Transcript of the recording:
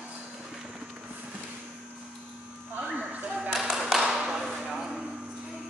A lot of them are so fast they fly right off.